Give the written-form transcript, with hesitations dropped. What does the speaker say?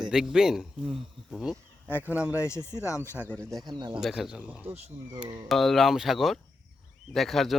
দেখবেন। এখন আমরা এসেছি রামসাগরে, দেখেন না দেখার জন্য। কত সুন্দর রামসাগর দেখার জন্য।